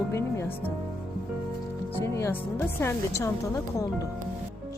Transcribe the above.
O benim yastığım. Senin yastığın da sen de çantana kondu.